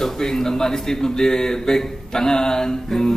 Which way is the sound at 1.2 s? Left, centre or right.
Left.